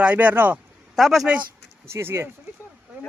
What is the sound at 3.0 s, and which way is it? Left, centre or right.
Speech, right.